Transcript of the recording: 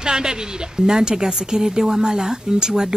Tandabirira. Nantege asekeredde Wamala nti wadde.